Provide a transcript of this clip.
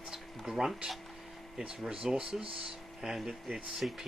Grunt, its resources, and its CP.